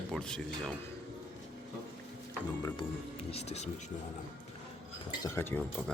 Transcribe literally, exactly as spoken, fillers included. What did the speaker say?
Порцію взяв. Добре, будемо їсти, смачного нам. Просто хотів вам показати.